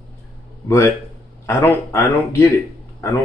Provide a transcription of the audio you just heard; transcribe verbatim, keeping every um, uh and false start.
But I don't I don't get it. I don't.